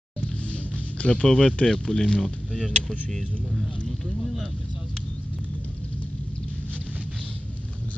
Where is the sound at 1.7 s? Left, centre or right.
Centre.